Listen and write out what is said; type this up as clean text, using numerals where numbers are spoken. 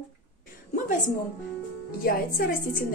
Мы возьмем яйца, растительное.